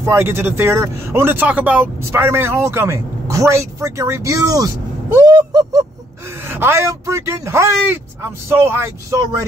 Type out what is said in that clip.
Before I get to the theater, I want to talk about Spider-Man Homecoming. Great freaking reviews. Woo! I am freaking hyped. I'm so hyped, so ready.